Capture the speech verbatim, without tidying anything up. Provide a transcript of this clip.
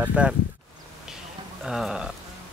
About that. Uh,